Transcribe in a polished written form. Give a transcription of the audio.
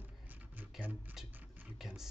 You can.